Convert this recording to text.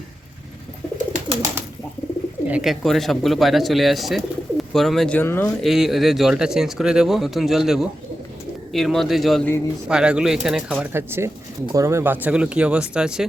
এক এক করে সবগুলো পায়রা চলে আসছে। গরমের জন্য এই এদের জলটা চেঞ্জ করে দেবো, নতুন জল দেবো। এর মধ্যে জল দিয়ে দিই। পায়রাগুলো এখানে খাবার খাচ্ছে। গরমে বাচ্চাগুলো কি অবস্থা আছে।